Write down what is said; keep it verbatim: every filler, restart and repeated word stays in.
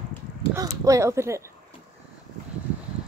Wait, open it.